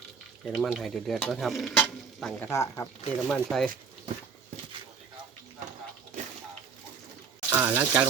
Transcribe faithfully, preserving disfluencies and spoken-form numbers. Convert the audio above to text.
เทน้ำมันให้เดือดๆก่อนครับ ตั้งกระทะครับเทน้ำมันใส่ อ่าหลังจาก